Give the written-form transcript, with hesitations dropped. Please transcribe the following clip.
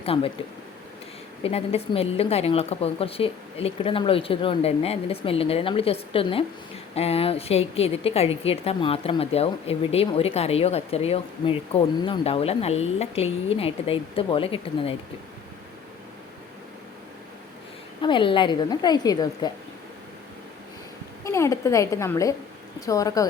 പറ്റും. പിന്നെ അതിന്റെ സ്മെല്ലും കാര്യങ്ങളൊക്കെ പോകും. കുറച്ച് ലിക്വിഡ് നമ്മൾ ഒഴിച്ചത് കൊണ്ട് തന്നെ അതിന്റെ സ്മെല്ലും കാര്യം നമ്മൾ ജസ്റ്റ് ഒന്ന് ഷേക്ക് ചെയ്തിട്ട് കഴുകിയെടുത്താൽ മാത്രം മതിയാവും. എവിടെയും ഒരു കറിയോ കച്ചറിയോ മെഴുക്കോ ഒന്നും ഉണ്ടാവില്ല. നല്ല ക്ലീനായിട്ട് ഇതുപോലെ കിട്ടുന്നതായിരിക്കും. അപ്പോൾ എല്ലാവരും ഇതൊന്ന് ട്രൈ ചെയ്ത് നോക്കുക. ഇനി അടുത്തതായിട്ട് നമ്മൾ ചോറൊക്കെ